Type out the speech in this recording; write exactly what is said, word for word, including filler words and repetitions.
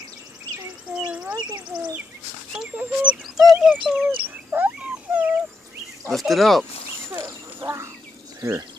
Look at him, look at him, look at him, look at him, look at him. Lift it up. Here.